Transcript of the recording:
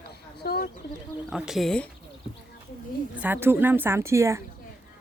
Så. โอเค สาธุน้ำสามเทีย